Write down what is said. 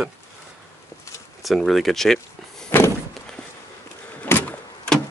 It's in really good shape.